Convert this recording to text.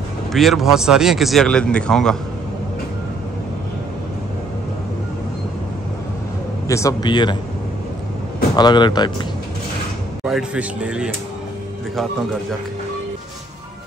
Beer बहुत सारी हैं, किसी अगले दिन दिखाऊंगा। ये सब बियर हैं अलग अलग टाइप की। वाइट फिश ले ली है, दिखाता हूँ घर जाके।